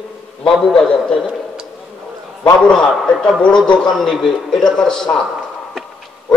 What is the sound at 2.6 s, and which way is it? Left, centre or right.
Speech, centre.